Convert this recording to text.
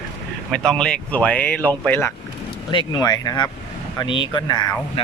ไม่ต้องเลขสวยลงไปหลักเลขหน่วยนะครับคราวนี้ก็หนาวนะ